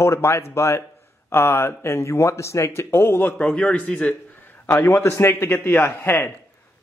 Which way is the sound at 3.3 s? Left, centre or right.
Centre.